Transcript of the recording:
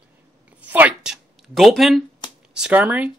Fight! Gulpin, Skarmory,